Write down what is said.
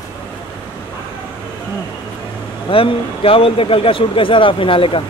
Ma'am क्या बोलते हैं, कल का शूट कैसा रहा फिनाले का?